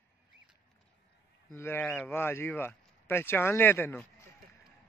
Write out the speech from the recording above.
لے واہ جی واہ، پہچان لیا تینوں۔